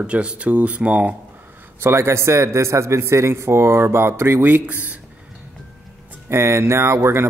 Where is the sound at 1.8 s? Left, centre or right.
Right.